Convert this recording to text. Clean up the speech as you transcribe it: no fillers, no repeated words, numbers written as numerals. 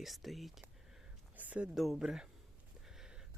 Стоїть. Все добре.